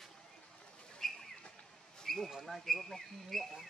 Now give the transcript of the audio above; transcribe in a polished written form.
នោះអាណាគេរត់មកពីរនាក់។